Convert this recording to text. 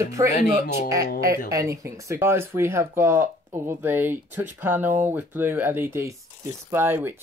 Pretty much anything. So guys, we have got all the touch panel with blue LED display, which